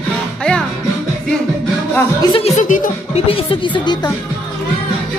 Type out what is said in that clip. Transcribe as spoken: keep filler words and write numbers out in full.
Ayan. Ah, isog-isog dito. Pipi, isog-isog dito.